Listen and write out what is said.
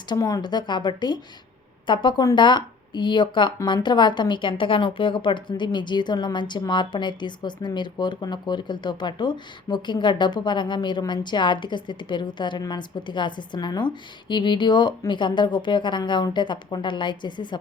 నష్టము ఉండదు. కాబట్టి తప్పకుండా ఈ యొక్క మంత్రవార్త మీకు ఎంతగానో ఉపయోగపడుతుంది. మీ జీవితంలో మంచి మార్పు అనేది తీసుకొస్తుంది. మీరు కోరుకున్న కోరికలతో పాటు ముఖ్యంగా డబ్బు పరంగా మీరు మంచి ఆర్థిక స్థితి పెరుగుతారని మనస్ఫూర్తిగా ఆశిస్తున్నాను. ఈ వీడియో మీకు అందరికి ఉపయోగకరంగా ఉంటే తప్పకుండా లైక్ చేసి.